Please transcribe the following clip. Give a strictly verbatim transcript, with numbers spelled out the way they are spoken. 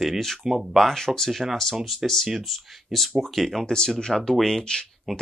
Característica uma baixa oxigenação dos tecidos. Isso porque é um tecido já doente, um